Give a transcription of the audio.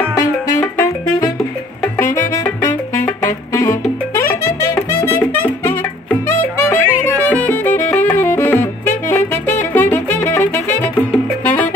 (no speech)